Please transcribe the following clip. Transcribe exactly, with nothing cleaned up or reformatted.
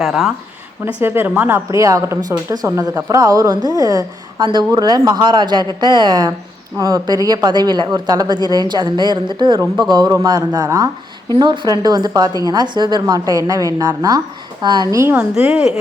கேட்டாராம். உடனே சிவபெருமான் அப்படியே ஆகட்டும்னு சொல்லிட்டு சொன்னதுக்கப்புறம் அவர் வந்து அந்த ஊரில் மகாராஜா கிட்ட பெரிய பதவியில் ஒரு தளபதி ரேஞ்ச் அதுமாரி இருந்துட்டு ரொம்ப கௌரவமாக இருந்தாராம். இன்னொரு ஃப்ரெண்டு வந்து பார்த்தீங்கன்னா சிவபெருமான்கிட்ட என்ன வேணுனார்னா, நீ வந்து.